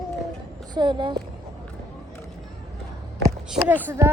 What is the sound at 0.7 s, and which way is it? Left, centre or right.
Speech, centre.